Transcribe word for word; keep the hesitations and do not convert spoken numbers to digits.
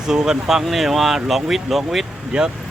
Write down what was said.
สู่กันฟังนี่ว่าหลองวิทย์หลองวิทย์เดี๋ยว